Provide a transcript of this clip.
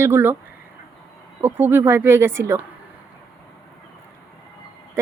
গুলো ও খুবই ভয় পেয়ে গেছিলো।